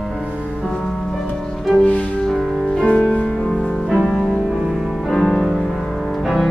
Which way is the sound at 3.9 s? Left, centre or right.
Centre.